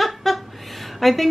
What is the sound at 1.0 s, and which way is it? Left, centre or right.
Speech, centre.